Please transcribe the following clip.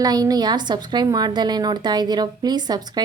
ಇನ್ನು ಯಾರು ಸಬ್ಸ್ಕ್ರೈಬ್ ಮಾಡ್ದಲೇ ನೋಡ್ತಾ ಇದ್ದೀರೋ, ಪ್ಲೀಸ್ ಸಬ್ಸ್ಕ್ರೈಬ್.